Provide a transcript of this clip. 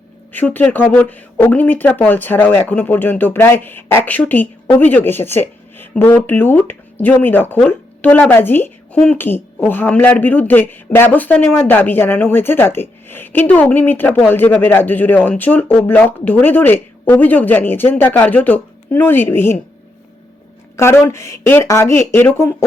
সূত্রের খবর, অগ্নিমিত্রা পাল ছাড়াও এখনো পর্যন্ত প্রায় 100টি অভিযোগ এসেছে। ভোট লুট, জমি দখল, তোলাবাজি, হুমকি ও হামলার বিরুদ্ধে ব্যবস্থা নেওয়ার দাবি জানানো হয়েছে তাতে। কিন্তু অগ্নিমিত্রা পাল যেভাবে রাজ্য জুড়ে অঞ্চল ও ব্লক ধরে ধরে অভিযোগ জানিয়েছেন তা কার্যত নজিরবিহীন। কারণ এর আগে এরকম